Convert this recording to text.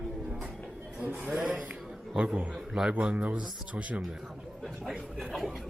아이고, 라이브 하느라고 정신이 없네.